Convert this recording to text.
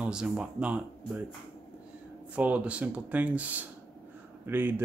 And whatnot, but follow the simple things, read.